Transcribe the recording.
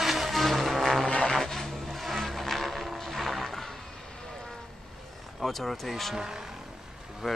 Auto rotation.